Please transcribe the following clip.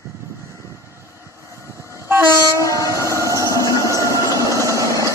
(no speech)